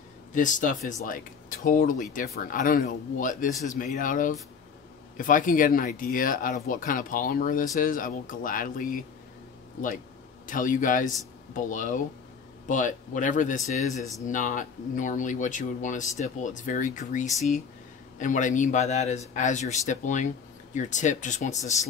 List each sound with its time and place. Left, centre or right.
0.3 s speech: left
10.4 s speech: left